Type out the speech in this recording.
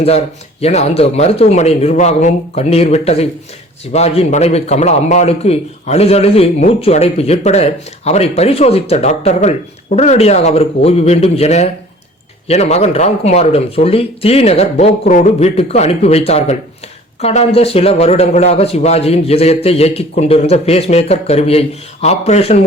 என அந்த மருத்துவமனை நிர்வாகமும் கண்ணீர் விட்டது. சிவாஜியின் மனைவி கமலா அம்மாளுக்கு அழுதழுது மூச்சு அடைப்பு ஏற்பட அவரை பரிசோதித்த டாக்டர்கள் உடனடியாக அவருக்கு ஓய்வு வேண்டும் என மகன் ராம்குமாரிடம் சொல்லி தி நகர் போக் ரோடு வீட்டுக்கு அனுப்பி வைத்தார்கள். கடந்த சில வருடங்களாக சிவாஜியின் இதயத்தை இயக்கிக் கொண்டிருந்த பேஸ்மேக்கர் கருவியை ஆபரேஷன்.